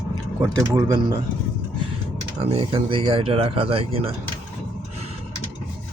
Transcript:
করতে ভুলবেন না। আমি এখান থেকে গাড়িটা রাখা যায় কিনা।